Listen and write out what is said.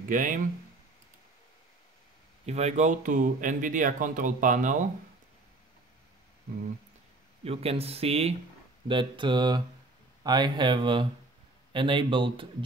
Game. If I go to NVIDIA control panel, you can see that I have enabled.